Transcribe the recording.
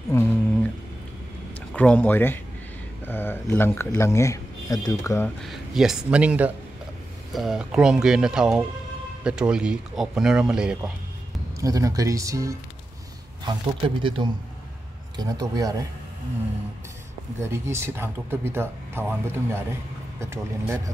ꯀ꯭ꯔꯣꯝ ꯑꯣꯏꯔꯦ, ꯂꯪꯉꯦ। ꯑꯗꯨꯒ ꯌꯦꯁ, ꯃꯅꯤꯡꯗ ꯀ꯭ꯔꯣꯝꯒꯤ ꯑꯣꯏꯅ ꯊꯥꯎ ꯄꯦꯇ꯭ꯔꯣꯜꯒꯤ ꯑꯣꯄꯅꯔ ꯑꯃ ꯂꯩꯔꯦꯀꯣ। ꯑꯗꯨꯅ ꯒꯥꯔꯤꯁꯤ ꯍꯥꯡꯇꯣꯛꯇꯕꯤꯗ ꯑꯗꯨꯝ ꯀꯩꯅꯣ ꯇꯧꯕ ꯌꯥꯔꯦ, ꯒꯥꯔꯤꯒꯤ ꯁꯤꯠ ꯍꯥꯡꯇꯣꯛꯇꯕꯤꯗ ꯊꯥꯎ ꯍꯥꯟꯕ ꯑꯗꯨꯝ ꯌꯥꯔꯦ, ꯄꯦꯇ꯭ꯔꯣꯜ ꯏꯟꯂꯦꯠ।